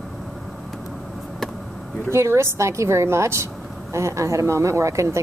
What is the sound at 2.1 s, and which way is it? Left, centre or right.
A woman's voice, right.